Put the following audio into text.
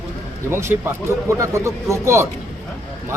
এবং সেই পার্থক্যটা কত প্রকট।